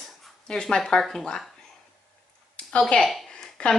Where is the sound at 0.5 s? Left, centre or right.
Centre.